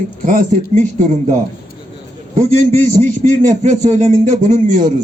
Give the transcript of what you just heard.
Kastetmiş durumda. Bugün biz hiçbir nefret söyleminde bulunmuyoruz.